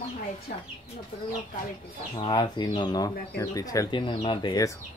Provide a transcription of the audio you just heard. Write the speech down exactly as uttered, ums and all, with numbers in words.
Vamos a echar. No, pero no cabe quizás. Ah, sí, no, no. El pichel tiene más de eso.